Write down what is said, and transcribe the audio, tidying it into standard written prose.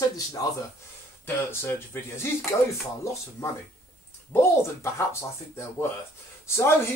Said this in other Dirtsearcher videos. These go for a lot of money. More than perhaps I think they're worth. So he